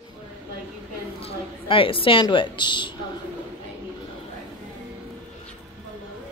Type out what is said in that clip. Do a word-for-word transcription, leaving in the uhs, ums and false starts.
Like you can like All right, sandwich.